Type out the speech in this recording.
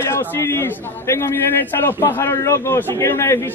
A Osiris, tengo a mi derecha a los pájaros locos. Si quiero una decisión.